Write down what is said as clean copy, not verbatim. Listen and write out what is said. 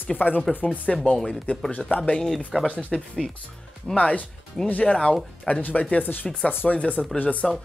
Que faz um perfume ser bom, ele ter projetar bem e ele ficar bastante tempo fixo. Mas, em geral, a gente vai ter essas fixações e essa projeção.